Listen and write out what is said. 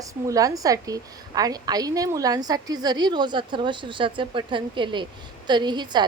मुलांसाठी आणि आईने मुलांसाठी जरी रोज अथर्वशीर्षाचे पठण केले तरीही चालेल.